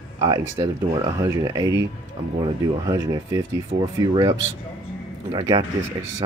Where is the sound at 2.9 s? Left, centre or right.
Centre.